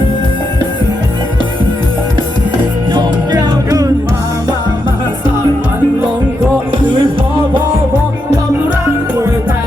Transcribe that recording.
ยกแก้วขึ้นมามามาสาดมันลงคอหรือพอพอพอความรักห่วยแต